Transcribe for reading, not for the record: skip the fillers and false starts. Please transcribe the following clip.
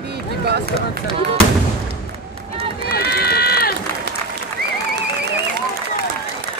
Vinti, basta, avanzare.